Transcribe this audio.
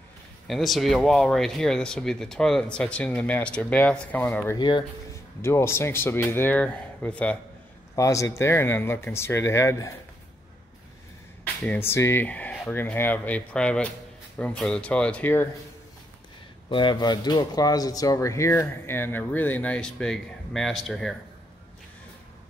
And this will be a wall right here. This will be the toilet and such in the master bath coming over here. Dual sinks will be there with a closet there, and then looking straight ahead, you can see we're going to have a private room for the toilet here. We'll have dual closets over here and a really nice big master here.